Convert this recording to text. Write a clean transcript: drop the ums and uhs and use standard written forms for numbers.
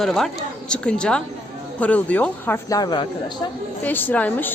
Var. Çıkınca parıldıyor. Harfler var arkadaşlar. 5 liraymış.